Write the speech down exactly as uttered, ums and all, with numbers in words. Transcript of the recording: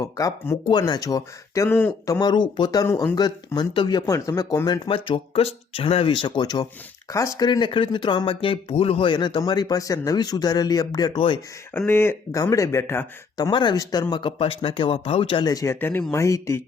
કાપ મૂકવાના છો, તેનું તમારું પોતાનું અંગત મંતવ્ય પણ તમે કોમેન્ટમાં ચોક્કસ જણાવી શકો છો. ખાસ કરીને ખેડૂત મિત્રો, આમાં ક્યાંય ભૂલ હોય અને તમારી પાસે નવી સુધારેલી અપડેટ હોય અને ગામડે બેઠા તમારા વિસ્તારમાં કપાસના કેવા ભાવ ચાલે છે તેની માહિતી.